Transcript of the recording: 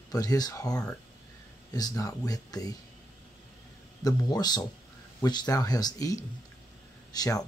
but his heart is not with thee. The morsel which thou hast eaten shalt